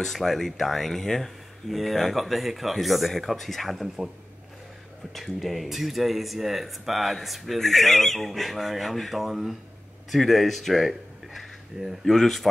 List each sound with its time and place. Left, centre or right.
0.0 s speech: centre
5.1 s speech: centre